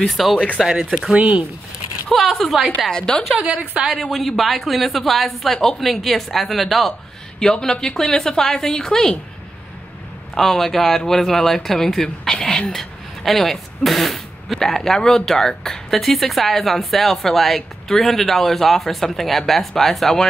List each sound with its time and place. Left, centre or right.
0.0 s speech: centre
1.1 s a woman's voice: right
2.0 s speech: centre
2.9 s a woman's voice: centre
3.4 s a woman's voice: right
4.0 s a woman's voice: centre
10.3 s a woman's voice: centre